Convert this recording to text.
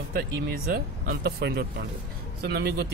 The image ಅಂತ find out ಮಾಡೋದು. So ನಮಗೆ ಗೊತ್ತಿದೆ.